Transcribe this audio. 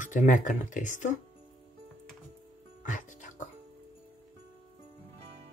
Što je mekano testo. Eto tako.